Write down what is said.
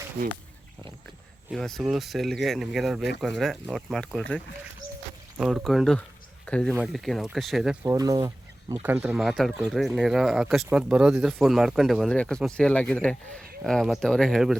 Okay. ಈ ಹಸುಗಳು ಸೇಲ್ಗೆ ನಿಮ್ಗೇನಾದ್ರು ಬೇಕು ಅಂದರೆ ನೋಟ್ ಮಾಡ್ಕೊಳ್ರಿ. ನೋಡಿಕೊಂಡು ಖರೀದಿ ಮಾಡಲಿಕ್ಕೆ ಏನು ಅವಕಾಶ ಇದೆ. ಫೋನು ಮುಖಾಂತರ ಮಾತಾಡ್ಕೊಳ್ರಿ. ನೇರ ಅಕಸ್ಮಾತ್ ಬರೋದಿದ್ರೆ ಫೋನ್ ಮಾಡ್ಕೊಂಡೆ ಬಂದರೆ, ಅಕಸ್ಮಾತ್ ಸೇಲ್ ಆಗಿದ್ರೆ ಮತ್ತೆ ಅವರೇ ಹೇಳ್ಬಿಡ್ತಾರೆ.